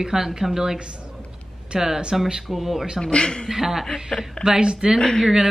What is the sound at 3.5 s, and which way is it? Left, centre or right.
Speech, centre.